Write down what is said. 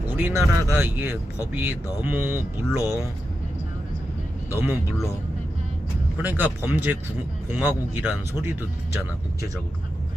우리나라가 이게 법이 너무 물러. 너무 물러. 그러니까 범죄 공화국이라는 소리도 듣잖아, 국제적으로.